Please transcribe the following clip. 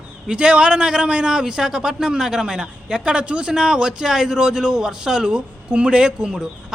విజయవాడ నగరమైనా, విశాఖపట్నం నగరమైనా ఎక్కడ చూసినా వచ్చే 5 రోజులు వర్షాలు కుమ్ముడే కుమ్ముడు.